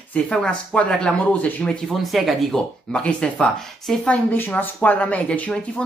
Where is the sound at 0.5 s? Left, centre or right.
Centre.